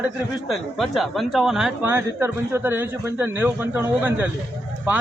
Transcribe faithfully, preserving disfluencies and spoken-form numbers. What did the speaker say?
આડત્રીસ, પિસ્તાલીસ, પચાસ, પંચાવન, સાઠ, પાંઠ, સિત્તેર, પંચોતેર, એંશી, પંચાવન, નેવું, પંચાણું, ઓગણચાલીસ. પાંચ.